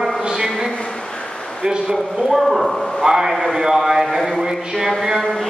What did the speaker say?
This evening is the former IWI Heavyweight Champion,